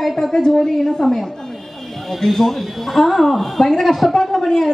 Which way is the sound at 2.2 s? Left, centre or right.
Centre.